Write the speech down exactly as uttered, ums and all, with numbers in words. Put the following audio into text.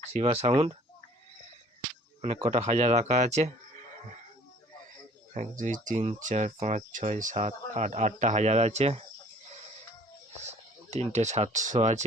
Shiba sound. অনেক কটা হাজার রাখা আছে, এক দুই তিন চার পাঁচ ছয় সাত আট, আটটা হাজার আছে, তিনটে সাতশো আছে।